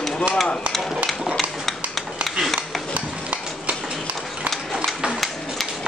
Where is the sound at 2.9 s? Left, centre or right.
Right.